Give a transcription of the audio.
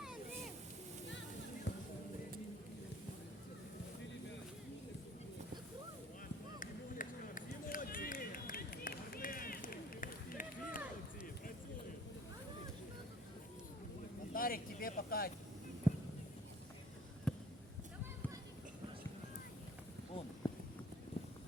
Тарик, тебе пока. Вон.